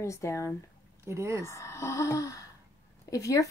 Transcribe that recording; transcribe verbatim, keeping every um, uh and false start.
Is down. It is. If you're